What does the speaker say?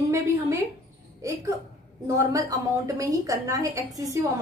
में भी हमें एक नॉर्मल अमाउंट में ही करना है, एक्सेसिव।